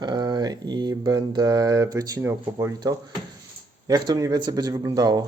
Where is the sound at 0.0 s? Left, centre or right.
Right.